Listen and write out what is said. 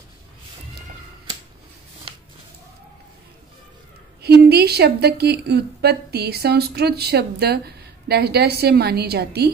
हिंदी शब्द की उत्पत्ति संस्कृत शब्द डैश डैश से मानी जाती।